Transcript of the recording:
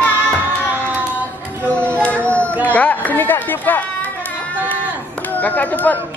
Kak, sini Kak, tiup Kak. Kakak cepat.